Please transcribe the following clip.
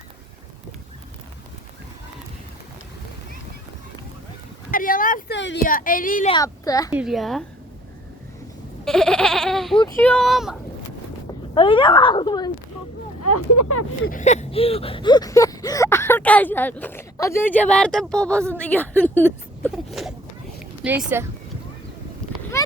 Yalan söylüyor. Eliyle yaptı. Ya. Uçuyorum. Öyle mi almış? Arkadaşlar az önce Mert'in poposunu gördünüz. Neyse.